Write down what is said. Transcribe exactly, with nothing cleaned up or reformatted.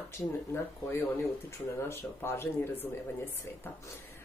Način na koji oni utiču na naše opažanje i razumevanje sveta.